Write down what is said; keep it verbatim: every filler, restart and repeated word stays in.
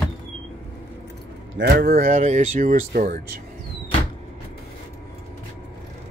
Never had an issue with storage.